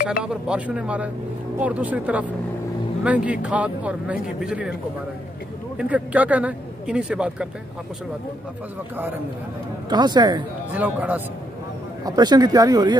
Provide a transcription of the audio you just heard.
सैलाब और बारिशों ने मारा है और दूसरी तरफ महंगी खाद और महंगी बिजली ने इनको मारा है। इनका क्या कहना है, इन्हीं से बात करते हैं, आपको सुनवाते हैं। हाफिज़ वकार है मेरा। कहाँ से आए हैं? जिला उकाड़ा से। ऑपरेशन की तैयारी हो रही है?